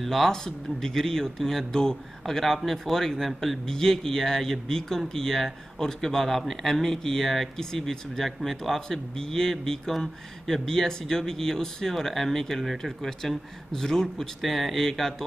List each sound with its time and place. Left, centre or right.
0.0 s speech: centre